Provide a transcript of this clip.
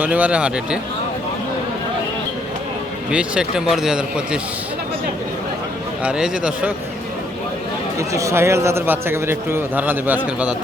শনিবারের হাট এটি, 20 সেপ্টেম্বর 2025। আর এই যে দর্শক, কিছু শাহিওয়াল জাতের বাচ্চাকে একটু ধারণা দেবো আজকের বাজার।